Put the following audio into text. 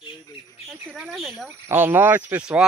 Vai tirar não é melhor. Ó nós, pessoal.